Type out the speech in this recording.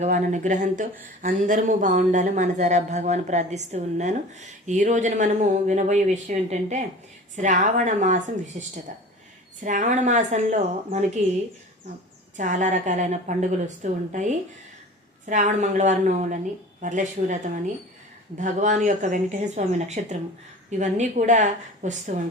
భగవాన్ అనుగ్రహంతో అందరము బాగుండాలి మనసారా భగవాన్ ప్రార్థిస్తూ ఉన్నాను. ఈ రోజున మనము వినబోయే విషయం ఏంటంటే శ్రావణ మాసం విశిష్టత. శ్రావణ మాసంలో మనకి చాలా రకాలైన పండుగలు వస్తూ ఉంటాయి. శ్రావణ మంగళవారం నోములని, వరలక్ష్మి వ్రతం అని, భగవాన్ యొక్క వెంకటేశ్వర స్వామి నక్షత్రం, ఇవన్నీ కూడా వస్తూ ఉంటాయి.